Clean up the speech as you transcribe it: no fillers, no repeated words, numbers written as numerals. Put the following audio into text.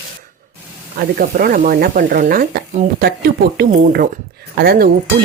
அதுக்கப்புறம் நம்ம என்ன பண்ணுறோன்னா தட்டு போட்டு மூடுறோம். அதாவது அந்த உப்பு.